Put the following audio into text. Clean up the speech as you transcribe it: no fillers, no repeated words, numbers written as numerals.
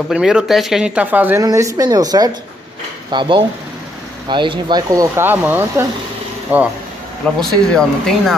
O primeiro teste que a gente tá fazendo nesse pneu, certo? Tá bom? Aí a gente vai colocar a manta, ó, pra vocês verem, ó, não tem nada.